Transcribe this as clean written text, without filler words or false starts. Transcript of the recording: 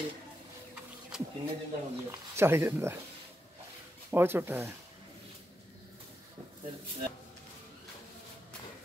کنے دن دا ہو گیا؟ 40 دن دا، بہت چھوٹا ہے۔